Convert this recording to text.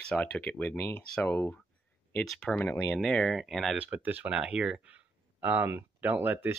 So I took it with me. So it's permanently in there, and I just put this one out here. Don't let this